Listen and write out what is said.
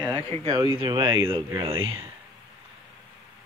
Yeah, that could go either way, you little girly.